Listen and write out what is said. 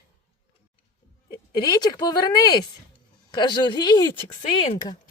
Річик, повернись! Кажу, Річик, синка.